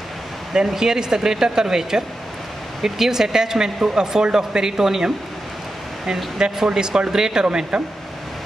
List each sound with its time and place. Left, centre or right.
0.7 s speech: centre
6.3 s speech: centre